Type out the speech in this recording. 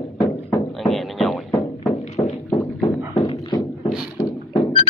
Nó nghe nó nhồi.